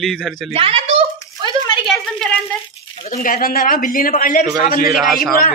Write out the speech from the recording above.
इधर चली। जाना तू, ओए तू हमारी गैस बंद करा अंदर। अबे तुम गैस बंद करा, बिल्ली ने पकड़ लिया, अभी सांप अंदर लेकर आएगी पूरा।